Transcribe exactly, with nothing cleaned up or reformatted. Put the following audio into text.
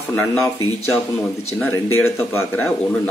None of, each ஆஃப்னு வந்துச்சுன்னா ரெண்டு இடத்த பார்க்குறேன். ஒன்று.